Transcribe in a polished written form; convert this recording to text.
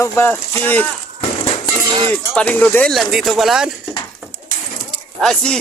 Ba, si Paring Rodel, andito pala. Ah, si